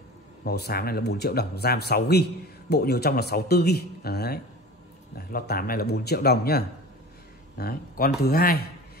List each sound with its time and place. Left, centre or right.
0.4 s speech: left